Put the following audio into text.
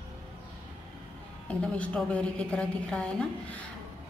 एकदम स्ट्रॉबेरी की तरह दिख रहा है ना।